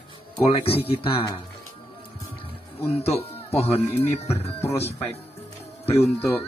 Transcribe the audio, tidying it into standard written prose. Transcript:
Koleksi kita untuk pohon ini berprospek untuk.